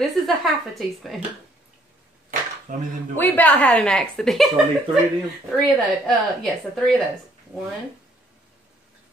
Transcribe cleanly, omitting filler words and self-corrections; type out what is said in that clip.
This is a half a teaspoon. How many of them do We about had an accident. So I need three of them? Three of those. Yes, so three of those. One.